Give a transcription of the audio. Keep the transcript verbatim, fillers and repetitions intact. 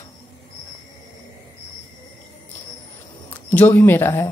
जो भी मेरा है।